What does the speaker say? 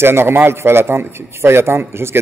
C'est anormal qu'il faille attendre jusqu'à